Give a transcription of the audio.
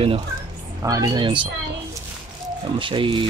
Yun o. Tanghali na yun, sakto. Tama siya.